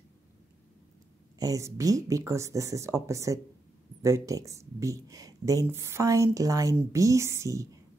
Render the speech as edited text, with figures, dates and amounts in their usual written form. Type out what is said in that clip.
As B, because this is opposite vertex B. Then find line BC.